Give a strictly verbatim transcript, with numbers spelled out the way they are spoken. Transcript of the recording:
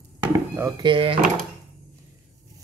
Okay.